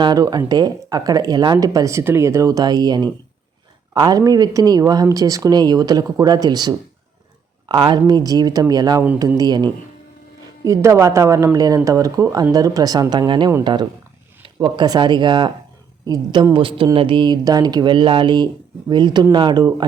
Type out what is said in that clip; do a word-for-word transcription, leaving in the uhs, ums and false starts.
అంటే అక్కడ ఎలాంటి పరిస్థితులు ఎదురవుతాయి అని. ఆర్మీ వ్యక్తిని వివాహం చేసుకునే యువతులకు కూడా తెలుసు ఆర్మీ జీవితం ఎలా ఉంటుంది అని. యుద్ధ వాతావరణం లేనంత వరకు అందరూ ప్రశాంతంగానే ఉంటారు. ఒక్కసారిగా యుద్ధం వస్తున్నది, యుద్ధానికి వెళ్ళాలి, వెళ్తున్నాడు.